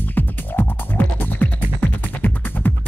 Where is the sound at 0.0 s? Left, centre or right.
Left.